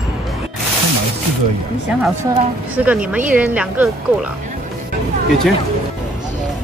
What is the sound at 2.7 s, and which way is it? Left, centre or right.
A woman's voice, centre.